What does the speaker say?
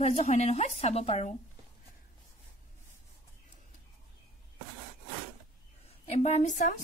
বিভাজ্য হয়নে নহয় চাব পাৰোঁ। এবাৰ আমি চাম।